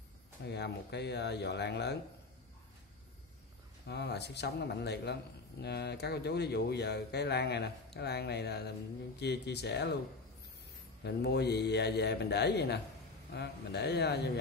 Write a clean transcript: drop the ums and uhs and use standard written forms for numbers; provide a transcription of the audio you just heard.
Nó ra một cái giò lan lớn, nó là sức sống nó mạnh liệt lắm. Các cô chú ví dụ giờ cái lan này nè, cái lan này là mình chia sẻ luôn, mình mua gì về mình để vậy nè. Đó, mình để.